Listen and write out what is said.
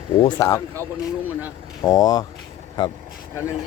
โอ้สาม เขาพนมรุ้งอะนะ อ๋อ ครับ คันหนึ่ง